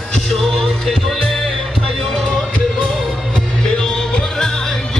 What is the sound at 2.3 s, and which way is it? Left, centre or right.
Music, left.